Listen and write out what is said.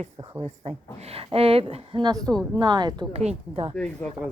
Висохли, Сань. На стул, на эту кинь, да. Я їх завтра.